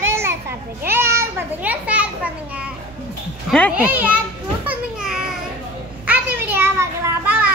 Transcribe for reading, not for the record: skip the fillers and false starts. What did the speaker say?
சாப்பிடுங்க, ஷேர் பண்ணுங்க, ஷேர் பண்ணுங்க, அப்படியே பண்ணுங்க. அடுத்த வீடியோ பார்க்கலாம். பாய்.